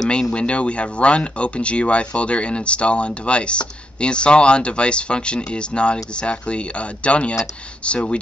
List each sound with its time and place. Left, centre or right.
0.3 s speech: left